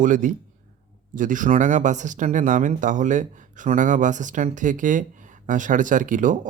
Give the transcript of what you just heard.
বলে দিই, যদি সোনাডাঙ্গা বাস স্ট্যান্ডে নামেন তাহলে সোনাডাঙ্গা বাস স্ট্যান্ড থেকে 4.5 কিলো।